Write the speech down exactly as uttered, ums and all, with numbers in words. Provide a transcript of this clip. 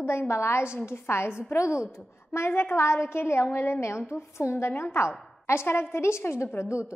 Da embalagem que faz o produto, mas é claro que ele é um elemento fundamental. As características do produto.